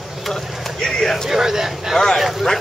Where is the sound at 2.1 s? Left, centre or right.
Centre.